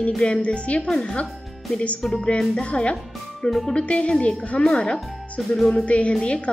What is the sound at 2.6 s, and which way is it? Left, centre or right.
Speech, left.